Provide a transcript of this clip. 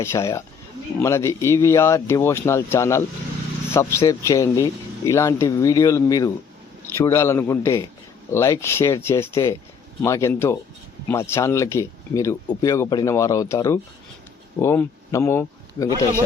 మనది EVR devotional channel, subscribe చేయండి. ఇలాంటి వీడియోలు మీరు చూడాలనుకుంటే లైక్, షేర్ చేస్తే మాకెంతో మా ఛానల్కి మీరు ఉపయోగపడిన వారు అవుతారు. ఓం నమో వెంకటేశాయ.